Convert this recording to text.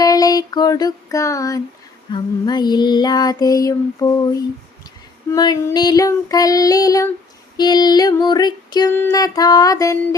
കൊടുക്കാൻ അമ്മയില്ലാതെയും പോയി. മണ്ണിലും കല്ലിലും എല്ലു മുറിക്കുന്ന താതന്റെ.